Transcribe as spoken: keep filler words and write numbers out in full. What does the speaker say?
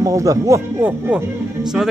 Молда. О, о, о. Смотри.